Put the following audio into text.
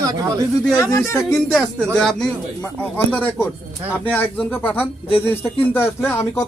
আপনি যদি এই জিনিসটা কিনতে আসতেন, যে আপনি on the record আপনি একজনকে পাঠান যে জিনিসটা কিনতে আসলে আমি কত।